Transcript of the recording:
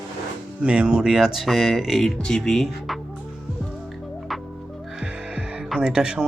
Memory আছে 8 GB। এখন এটা।